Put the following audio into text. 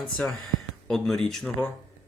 Однорічного.